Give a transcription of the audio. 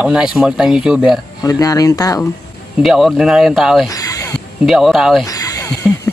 Ako na small time YouTuber. Ordinaryong tao. Hindi ako ordinaryong tao eh. Hindi ako tao eh.